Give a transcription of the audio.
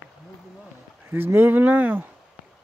He's moving now.